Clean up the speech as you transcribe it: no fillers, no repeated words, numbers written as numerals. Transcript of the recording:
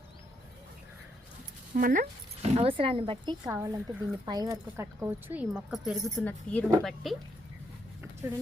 మన అవసరాన్ని బట్టి కావాలంటే దీన్ని పై వరకు కట్టుకోవచ్చు. ఈ మొక్క పెరుగుతున్న తీరుని బట్టి చూడండి.